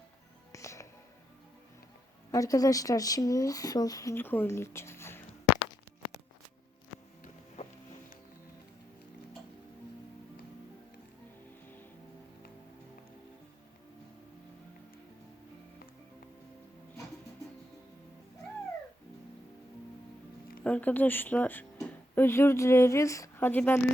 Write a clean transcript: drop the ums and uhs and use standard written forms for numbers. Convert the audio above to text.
Arkadaşlar, şimdi sonsuzluk oynayacağız. Arkadaşlar, özür dileriz. Hadi ben.